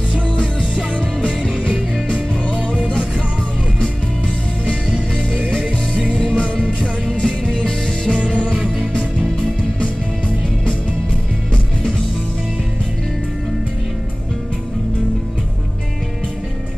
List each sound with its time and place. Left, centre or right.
0.1 s music: left
4.8 s music: right
5.5 s music: left